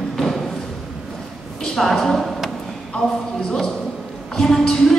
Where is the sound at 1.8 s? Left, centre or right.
Centre.